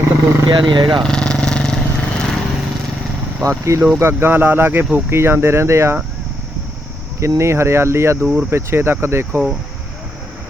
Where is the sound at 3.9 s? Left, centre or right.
Right.